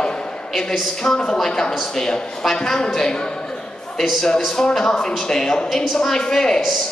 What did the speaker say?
In this carnival-like atmosphere by pounding this 4.5-inch nail into my face.